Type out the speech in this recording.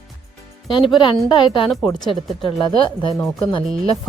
ഞാനിപ്പോൾ രണ്ടായിട്ടാണ് പൊടിച്ചെടുത്തിട്ടുള്ളത്. ഇതാ നോക്ക്, നല്ല